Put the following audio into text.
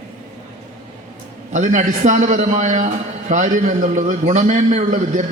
അതിനടിസ്ഥാനപരമായ കാര്യം എന്നുള്ളത് ഗുണമേന്മയുള്ള വിദ്യാഭ്യാസം.